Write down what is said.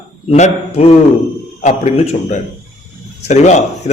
நட்பு அப்படின்னு சொல்றார். சரிவா?